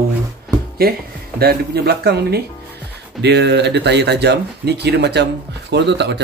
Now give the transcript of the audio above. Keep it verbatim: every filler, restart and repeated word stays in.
Okay, dan dia punya belakang ni ni dia ada tayar tajam. Ni kira macam, korang tahu tak, macam